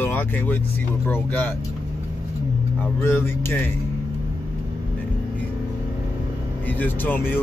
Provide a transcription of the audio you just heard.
I can't wait to see what bro got. I really can't. He just told me it